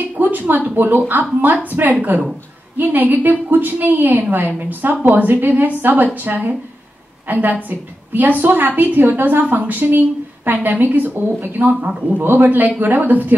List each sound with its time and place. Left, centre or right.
0.2 s a woman's voice: right
11.9 s a man's voice: right
12.2 s a woman's voice: right